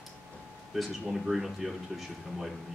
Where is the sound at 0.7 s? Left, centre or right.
Centre.